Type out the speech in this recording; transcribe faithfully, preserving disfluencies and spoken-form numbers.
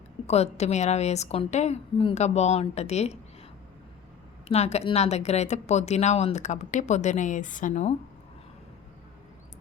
కొత్తిమీర వేసుకుంటే ఇంకా బాగుంటుంది. నాకు నా దగ్గర అయితే పుదీనా ఉంది కాబట్టి పుదీనా వేసాను.